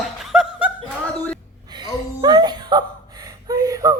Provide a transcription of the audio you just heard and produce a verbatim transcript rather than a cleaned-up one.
അയ്യോ.